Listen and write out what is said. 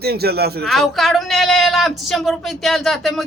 300ला असू दे. अहो, काढून न्यायला यायला आमचे 100 रुपये त्याला जाते मग.